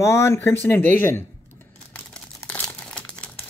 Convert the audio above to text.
On Crimson Invasion.